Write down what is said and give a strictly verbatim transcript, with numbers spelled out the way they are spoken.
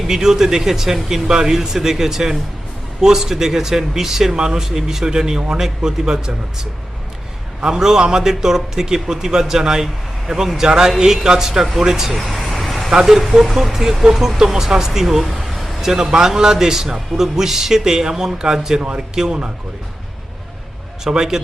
ভিডিওতে দেখেছেন কিংবা রিলসে দেখেছেন, পোস্ট দেখেছেন, বিশ্বের মানুষ এই বিষয়টা নিয়ে অনেক প্রতিবাদ জানাচ্ছে। আমরাও আমাদের তরফ থেকে প্রতিবাদ জানাই এবং যারা এই কাজটা করেছে তাদের কঠোর থেকে কঠোরতম শাস্তি হোক, যেন বাংলাদেশ না পুরো বিশ্বেতে এমন কাজ যেন আর কেউ না করে। সবাইকে।